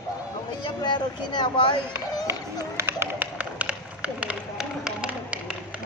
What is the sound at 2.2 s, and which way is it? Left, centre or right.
Run, right.